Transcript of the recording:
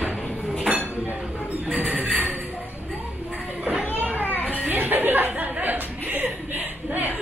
見えない。